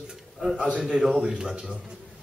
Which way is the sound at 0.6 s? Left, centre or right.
Right.